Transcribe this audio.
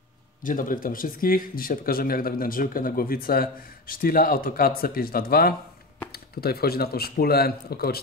Dzień dobry, witam wszystkich. Dzisiaj pokażemy, jak nawinąć żyłkę na głowicę Stihla AutoCut C5x2. Tutaj wchodzi na tą szpulę około